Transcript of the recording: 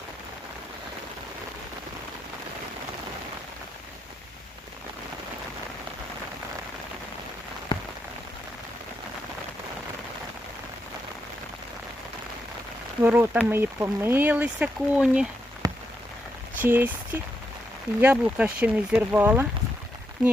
Ворота мої помилися, коні. Чисті. Яблука ще не зірвала. Ні.